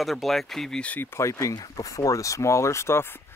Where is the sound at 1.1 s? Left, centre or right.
Left.